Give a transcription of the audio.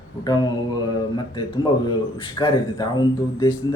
ಊಟ ಮತ್ತು ತುಂಬ ಶಿಕಾರಿ ಇರ್ತೈತೆ. ಆ ಒಂದು ಉದ್ದೇಶದಿಂದ.